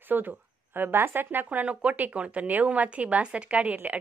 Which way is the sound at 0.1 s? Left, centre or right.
Right.